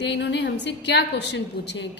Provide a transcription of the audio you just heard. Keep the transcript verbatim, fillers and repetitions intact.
इन्होंने हमसे क्या क्वेश्चन पूछे हैं।